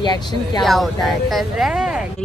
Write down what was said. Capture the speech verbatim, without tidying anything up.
Reaction क्या, क्या होता है। करेक्ट।